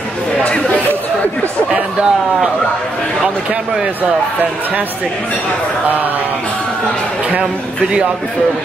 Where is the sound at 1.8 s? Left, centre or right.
Centre.